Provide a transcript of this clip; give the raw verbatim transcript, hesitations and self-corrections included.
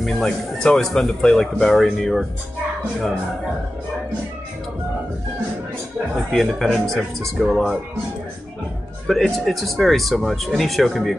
I mean, like, it's always fun to play like the Bowery in New York, um, like the Independent in San Francisco a lot. But it, it just varies so much. Any show can be a